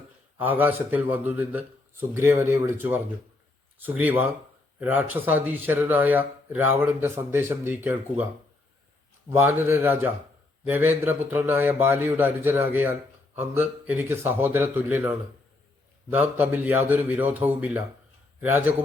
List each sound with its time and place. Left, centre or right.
0.3 s a man's voice: centre
9.3 s a man's voice: centre